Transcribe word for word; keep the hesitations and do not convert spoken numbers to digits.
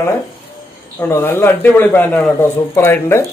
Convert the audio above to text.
കണ്ടോ, നല്ല അടിപൊളി പാന്റാണ് കേട്ടോ, സൂപ്പർ ആയിട്ടുണ്ട്.